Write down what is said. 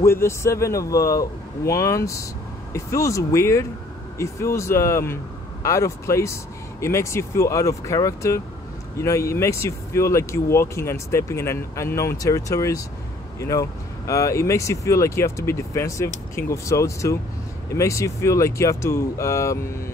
With the Seven of Wands, it feels weird. It feels out of place. It makes you feel out of character. You know, it makes you feel like you're walking and stepping in an unknown territories. You know, it makes you feel like you have to be defensive. King of Swords too. It makes you feel like you have to.